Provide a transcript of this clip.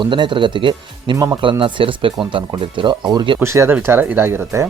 1ನೇ ತರಗತಿಗೆ ನಿಮ್ಮ ಮಕ್ಕಳನ್ನ ಸೇರಿಸಬೇಕು ಅಂತ ಅನ್ಕೊಂಡಿರ್ತೀರೋ ಅವ್ರಿಗೆ ಖುಷಿಯಾದ ವಿಚಾರ ಇದಾಗಿರುತ್ತೆ.